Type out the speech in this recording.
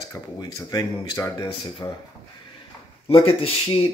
Couple weeks. I think when we started this, if I look at the sheet,